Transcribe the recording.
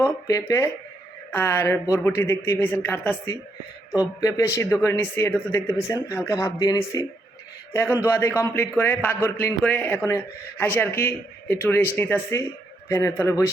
পেঁপে আর বরবটি দেখতেই পেয়েছেন কাটতাছি। তো পেঁপে সিদ্ধ করে নিচ্ছি, এটা তো দেখতে পেয়েছেন, হালকা ভাপ দিয়ে নিচ্ছি। তো এখন দোয়া দিয়ে কমপ্লিট করে পাকঘর ক্লিন করে এখন আইসে আর কি একটু রেস্ট নিতেছি ফ্যানের তলে বসে।